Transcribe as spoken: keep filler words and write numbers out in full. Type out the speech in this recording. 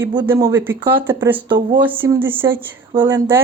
І будемо випікати при сто вісімдесят хвилин.